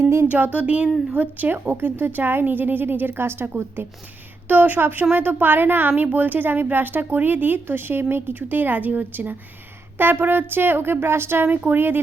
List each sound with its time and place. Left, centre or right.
0.0 s speech: right
0.3 s a woman's voice: right